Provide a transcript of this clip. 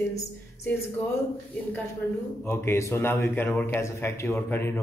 Sales girl in Kathmandu. Okay, so now you can work as a factory worker in.